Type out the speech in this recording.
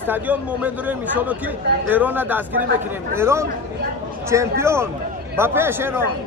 Стадион мо медурем, иншолло, ки Эрона дастгирӣ мекунем. Эрон чемпион, ба пеш Эрон!